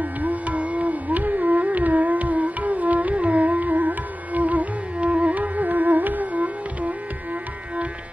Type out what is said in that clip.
(no speech)